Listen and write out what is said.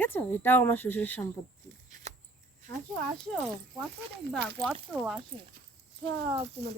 ঠিক আছে, এটাও আমার শ্বশুরের সম্পত্তি। আসো আসো, কত দেখবা, কত আসো, সব তোমাদের।